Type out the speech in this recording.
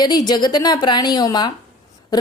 યદિ જગતના પ્રાણીઓમાં.